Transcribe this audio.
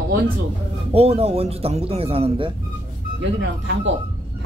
원주. 나 원주 단구동에 사는데. 여기는 방곡.